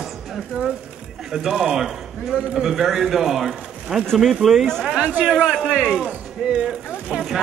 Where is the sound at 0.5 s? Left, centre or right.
Centre.